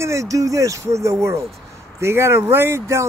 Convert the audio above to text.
Going to do this for the world. They got to write it down.